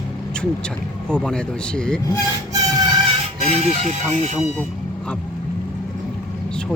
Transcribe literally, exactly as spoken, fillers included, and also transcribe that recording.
춘천 호반의 도시 엠비씨 방송국 앞.